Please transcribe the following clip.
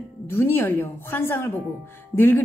눈이 열려 환상을 보고 늙은.